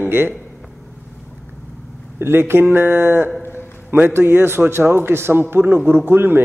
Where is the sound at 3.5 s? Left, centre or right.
Right.